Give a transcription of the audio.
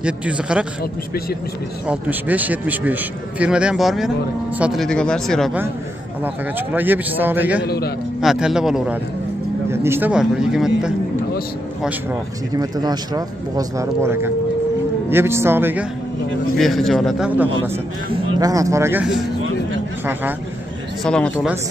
740 65 75. 65 75. Firmada ham bormi yana? Sotiladiganlar serob, ha? Aloqaga chiqinglar. Yeb ichish sog'ligiga. Ha, tanlab olaveradi. Nechta bor? Bir 20 ta. Oshiqroq, 20 tadan oshiqroq bo'g'ozlari bor ekan. Yeb ichish sog'ligiga bexijolat, xudo xolasa. Rahmat qora aka. Ha. Salomat bo'lasiz.